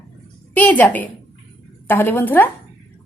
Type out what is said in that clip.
পেয়ে যাবে। তাহলে বন্ধুরা।